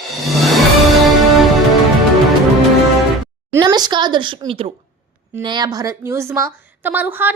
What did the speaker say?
નમસ્કાર દર્શક મિત્રો, નયા ભારત ન્યૂઝમાં તમારું હાર્દિક.